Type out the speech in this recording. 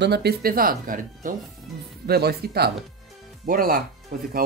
Dando a peso pesado, cara. Tão veloz que tava. Bora lá fazer.